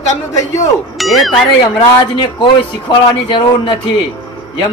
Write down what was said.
ચાલુ થઈ ગયું. એ તારે યમરાજને કોઈ શીખવાડવાની જરૂર નથી.